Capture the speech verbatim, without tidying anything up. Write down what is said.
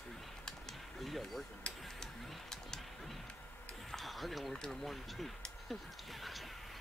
You got work in the morning. Mm-hmm. I got work in the morning too.